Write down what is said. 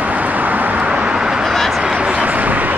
But the last one.